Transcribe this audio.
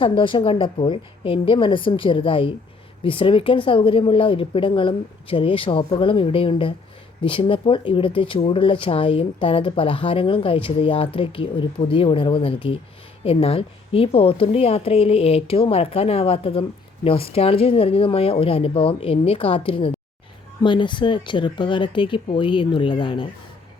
സന്തോഷം കണ്ടപ്പോൾ എന്റെ മനസ്സും ചെറുതായി. വിശ്രമിക്കാൻ സൗകര്യമുള്ള ഇരിപ്പിടങ്ങളും ചെറിയ ഷോപ്പുകളും ഇവിടെയുണ്ട്. വിശന്നപ്പോൾ ഇവിടുത്തെ ചൂടുള്ള ചായയും തനത് പലഹാരങ്ങളും കഴിച്ചത് യാത്രയ്ക്ക് ഒരു പുതിയ ഉണർവ് നൽകി. എന്നാൽ ഈ പോത്തുണ്ടി യാത്രയിലെ ഏറ്റവും മറക്കാനാവാത്തതും നൊസ്റ്റാൾജിയ നിറഞ്ഞതുമായ ഒരു അനുഭവം എന്നെ കാത്തിരുന്നത് മനസ്സ് ചെറുപ്പകാലത്തേക്ക് പോയി എന്നുള്ളതാണ്.